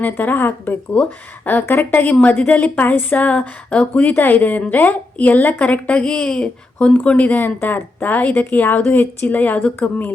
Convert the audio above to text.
ಥರ ಹಾಕಬೇಕು. ಕರೆಕ್ಟಾಗಿ ಮಧ್ಯದಲ್ಲಿ ಪಾಯಸ ಕುದೀತಾ ಇದೆ ಅಂದರೆ ಎಲ್ಲ ಕರೆಕ್ಟಾಗಿ ಹೊಂದ್ಕೊಂಡಿದೆ ಅಂತ ಅರ್ಥ. ಇದಕ್ಕೆ ಯಾವುದು ಹೆಚ್ಚಿಲ್ಲ, ಯಾವುದು ಕಮ್ಮಿ.